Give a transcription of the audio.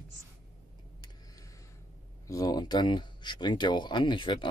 So, und dann springt er auch an. Ich werde